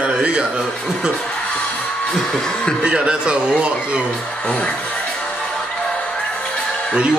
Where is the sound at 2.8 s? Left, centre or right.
Centre.